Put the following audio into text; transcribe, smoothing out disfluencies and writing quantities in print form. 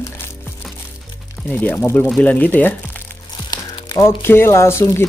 Ini dia mobil-mobilan gitu ya. Oke, langsung kita